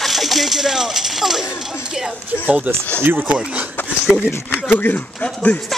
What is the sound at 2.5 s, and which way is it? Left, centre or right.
Speech, right.